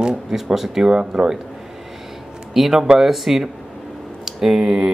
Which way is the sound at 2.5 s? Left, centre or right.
Centre.